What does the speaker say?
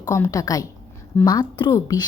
কম টাকায়, মাত্র 20।